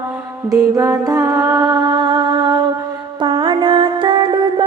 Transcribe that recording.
देवा धाव पाण्यात.